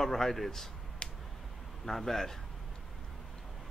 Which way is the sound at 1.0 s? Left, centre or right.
Left.